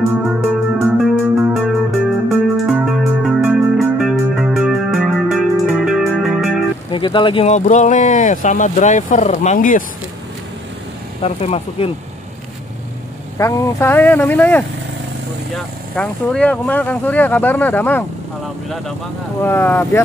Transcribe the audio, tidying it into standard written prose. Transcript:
Nih kita lagi ngobrol nih sama driver Manggis. Ntar saya masukin. Kang saya namanya ya? Surya. Kang Surya, kumaha Kang Surya kabarna damang? Alhamdulillah damang. Wah, biasa.